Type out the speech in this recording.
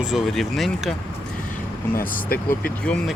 Кузов рівненька. У нас стеклопідйомник.